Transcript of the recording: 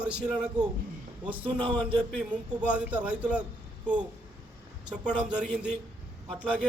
పరిశీలనకు వస్తున్నామని చెప్పి ముంపు బాధిత రైతులకు చెప్పడం జరిగింది. అట్లాగే.